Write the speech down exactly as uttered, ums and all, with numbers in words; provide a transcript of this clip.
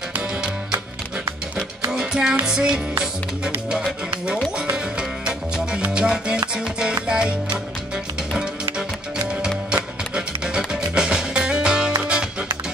Go down, save your soul, rock and roll. Jumpy, jump until daylight.